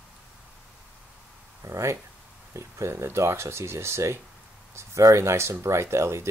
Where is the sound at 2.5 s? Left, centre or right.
Right.